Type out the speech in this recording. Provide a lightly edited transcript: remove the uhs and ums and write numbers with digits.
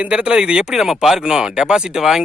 இந்த இடத்துல இது எப்படி நம்ம பார்க்கணும்? டெபாசிட்.